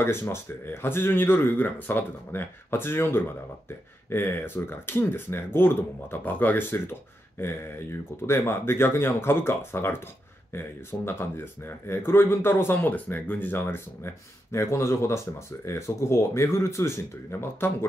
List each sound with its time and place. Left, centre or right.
0.0 s speech: left